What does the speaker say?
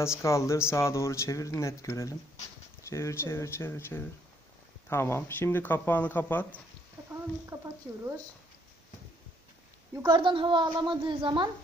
Biraz kaldır, sağa doğru çevir, net görelim. Çevir, çevir, çevir, çevir. Tamam. Şimdi kapağını kapat. Kapağını kapatıyoruz. Yukarıdan hava alamadığı zaman.